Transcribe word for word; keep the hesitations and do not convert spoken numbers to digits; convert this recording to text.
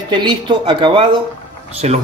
Esté listo, acabado, se los